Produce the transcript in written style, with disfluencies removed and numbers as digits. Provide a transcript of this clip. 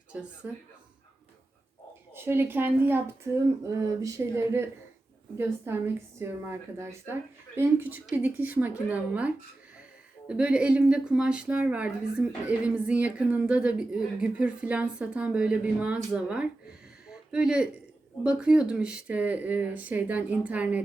Açıkçası. Şöyle kendi yaptığım bir şeyleri göstermek istiyorum arkadaşlar. Benim küçük bir dikiş makinem var. Böyle elimde kumaşlar vardı. Bizim evimizin yakınında da bir güpür filan satan böyle bir mağaza var. Böyle bakıyordum işte şeyden, internet.